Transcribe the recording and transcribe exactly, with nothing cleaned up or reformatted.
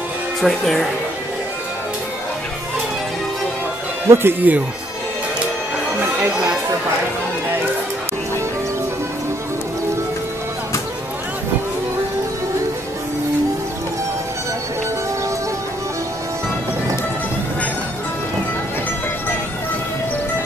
It's right there. Look at you. I'm an egg master, but I don't eat eggs.